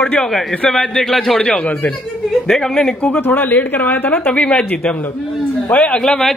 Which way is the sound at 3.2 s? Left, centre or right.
Left.